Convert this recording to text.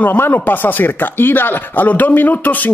A mano pasa cerca. Y a los 2 minutos.